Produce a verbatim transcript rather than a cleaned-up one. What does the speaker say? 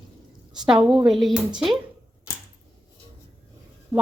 Stove వెలిగించి.